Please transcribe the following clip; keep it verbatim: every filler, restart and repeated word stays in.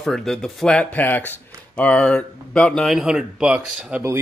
The, the flat packs are about nine hundred bucks, I believe.